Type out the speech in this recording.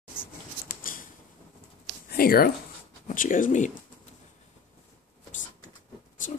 Hey, girl. Why don't you guys meet? It's